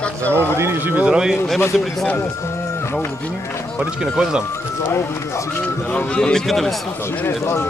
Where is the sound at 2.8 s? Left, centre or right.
Left.